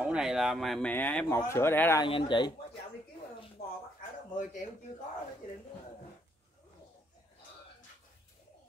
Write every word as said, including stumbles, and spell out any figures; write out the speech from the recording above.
Mẫu này là mẹ ép một sữa đẻ ra nha anh chị. mười triệu chưa có nữa.